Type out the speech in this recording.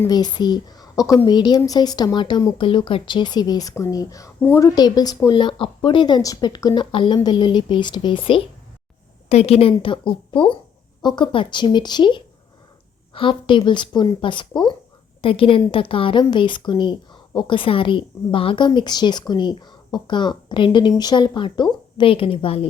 వేసి ఒక medium size టమాటా ముక్కలు కట్ చేసి వేసుకుని 3 టేబుల్ స్పూన్ల అప్పుడే దంచి పెట్టుకున్న అల్లం వెల్లుల్లి పేస్ట్ వేసి తగినంత ఉప్పు, ఒక పచ్చిమిర్చి, half table spoon పసుపు, తగినంత కారం వేసుకుని ఒకసారి బాగా మిక్స్ చేసుకుని ఒక 2 నిమిషాల పాటు వేగనివ్వాలి.